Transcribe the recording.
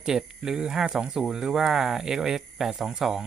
7 หรือ 520 หรือว่า XLS 822